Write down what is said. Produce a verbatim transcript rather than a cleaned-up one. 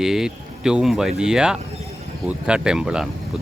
ഏറ്റവും വലിയ ബുദ്ധ ടെമ്പിളാണ്.